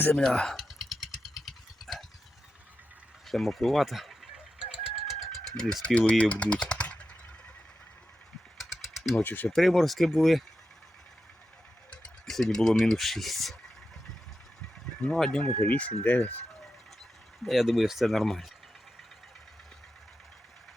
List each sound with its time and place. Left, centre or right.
0.2 s speech: centre
0.5 s motorcycle: centre
3.2 s speech: centre
5.0 s vehicle: centre
5.8 s speech: left
8.5 s a sound: centre
9.2 s speech: left
9.6 s speech: centre
11.9 s a sound: centre
13.0 s speech: centre
15.1 s speech: centre
15.4 s speech: left
17.4 s speech: centre